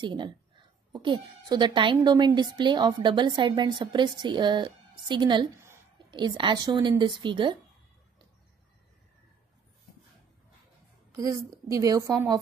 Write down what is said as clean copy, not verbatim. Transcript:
Signal. Okay, so the time domain display of double sideband suppressed signal is as shown in this figure. This is the waveform of